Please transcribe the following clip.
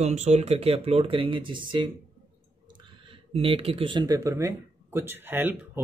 हम सोल्व करके अपलोड करेंगे, जिससे नेट के क्वेश्चन पेपर में कुछ हेल्प हो।